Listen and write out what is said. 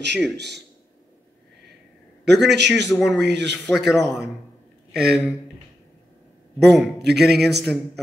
Choose? They're going to choose the one where you just flick it on and boom, you're getting instant.